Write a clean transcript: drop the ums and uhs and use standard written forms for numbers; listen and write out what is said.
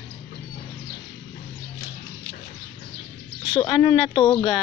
So ano na to, guys?